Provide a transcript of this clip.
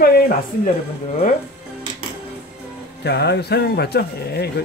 방향이 맞습니다, 여러분들. 자, 이거 사용 봤죠? 예, 이거.